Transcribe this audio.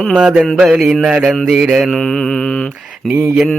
அதன் வழி நடந்திடணும். நீ.